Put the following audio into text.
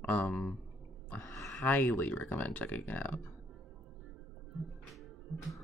I highly recommend checking it out.